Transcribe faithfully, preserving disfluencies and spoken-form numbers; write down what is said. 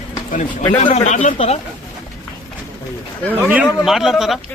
మాట్లాడతారా? మీరు మాట్లాడతారా?